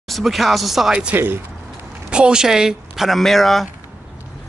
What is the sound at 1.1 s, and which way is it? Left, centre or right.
Speech, right.